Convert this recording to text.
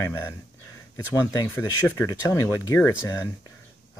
I'm in. It's one thing for the shifter to tell me what gear it's in.